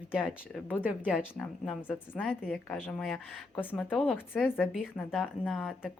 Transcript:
буде вдячна нам за це. Знаєте, як каже моя косметолог, це забіг на таку.